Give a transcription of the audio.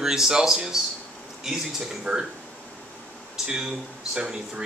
Degrees Celsius, easy to convert, 273.